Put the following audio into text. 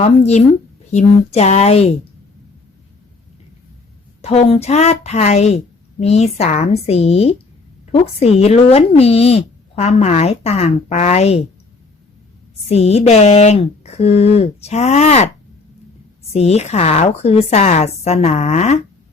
อมยิ้มพิมพ์ใจ ธงชาติไทยมีสามสี ทุกสีล้วนมีความหมายต่างไป สีแดงคือชาติ สีขาวคือศาสนา